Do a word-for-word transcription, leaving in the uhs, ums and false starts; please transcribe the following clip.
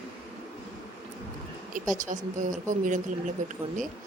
ఈ పచ్చివాసన పోయే వరకు మీడియం ఫ్లేమ్లో పెట్టుకోండి.